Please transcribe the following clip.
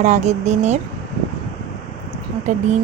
আর আগের দিনের একটা ডিম।